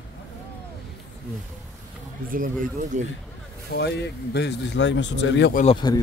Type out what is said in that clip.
ბუზელამ გაიტანა გოლი. ხო, აი ეგ ის იმას უწერია ყველაფერი.